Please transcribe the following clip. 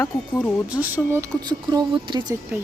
На кукурудзу солодку цукрову 35.